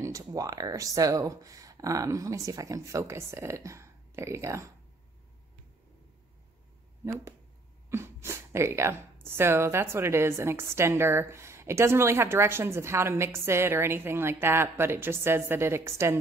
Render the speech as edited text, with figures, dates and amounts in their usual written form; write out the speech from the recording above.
Water. So let me see if I can focus it. There you go. Nope. There you go. So that's what it is, an Xtender. It doesn't really have directions of how to mix it or anything like that, but it just says that it extends